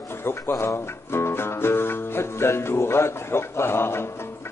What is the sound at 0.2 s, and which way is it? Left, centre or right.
Speech, left.